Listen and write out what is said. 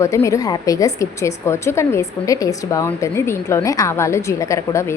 మీరు హ్యాపీగా స్కిప్ చేసుకోవచ్చు, కానీ వేసుకుంటే టేస్ట్ బాగుంటుంది. దీంట్లోనే ఆవాలు, జీలకర్ర కూడా.